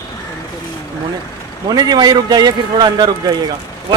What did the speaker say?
मोने जी वहीं रुक जाइए, फिर थोड़ा अंदर रुक जाइएगा।